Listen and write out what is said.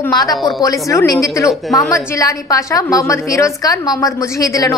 మాదాపూర్ పోలీసులు నిందితులు మహమ్మద్ జిలానీ పాషా, మహమ్మద్ ఫిరోజ్ ఖాన్, మహమ్మద్ ముజహీద్లను